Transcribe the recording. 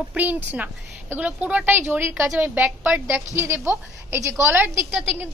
Print না, এগুলো পুরোটাই জরির কাজ। আমি ব্যাক পার্ট দেখিয়ে দেবো। এই যে গলার দিকটাতে কিন্তু।